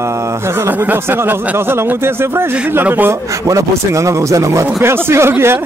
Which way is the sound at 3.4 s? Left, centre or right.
Right.